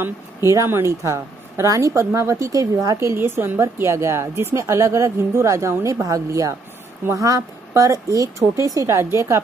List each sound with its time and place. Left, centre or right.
0.0 s a woman's voice: right